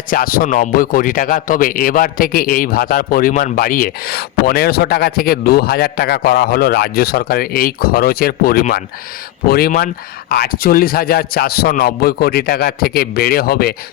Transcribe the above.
490 কোটি টাকা। তবে এবার থেকে এই ভাতার পরিমাণ বাড়িয়ে 1500 টাকা থেকে 2000 টাকা করা হলো। রাজ্য সরকারের এই খরচের পরিমাণ 48,490 কোটি টাকা থেকে বেড়ে হবে।